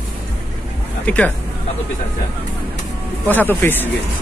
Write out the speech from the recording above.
Tiga? Satu bis saja. Oh, satu bis.